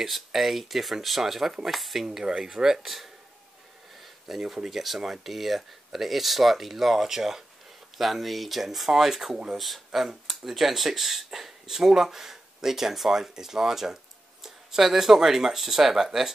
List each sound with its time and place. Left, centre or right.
0.0 s speech: centre
2.0 s speech: centre
4.3 s speech: centre